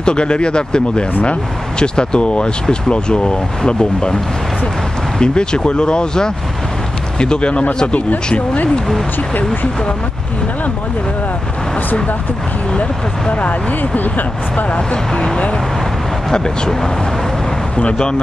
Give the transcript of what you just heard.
Galleria d'Arte Moderna, c'è stato esploso la bomba. Sì. Invece quello rosa è dove hanno ammazzato Gucci. L'abitazione di Gucci, che è uscito la mattina, la moglie aveva assoldato il killer per sparargli e gli ha sparato il killer. Vabbè, insomma, una donna.